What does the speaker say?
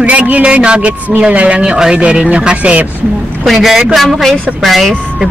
Regular nuggets meal na lang yung orderin nyo kasi kung nagreklamo kayo sa price,